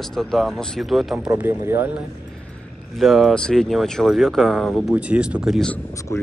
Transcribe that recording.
Да, но с едой там проблемы реальные. Для среднего человека вы будете есть только рис с курицей.